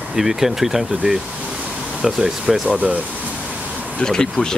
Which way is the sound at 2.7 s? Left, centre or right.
Right.